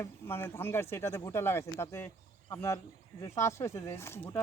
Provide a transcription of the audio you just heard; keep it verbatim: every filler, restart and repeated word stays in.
মানে ধান গাছছে, এটাতে ভুট্টা লাগাইছেন, তাতে আপনার যে চাষ হয়েছে, যে ভুট্টা।